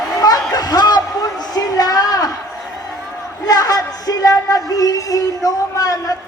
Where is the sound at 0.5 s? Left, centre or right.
Left.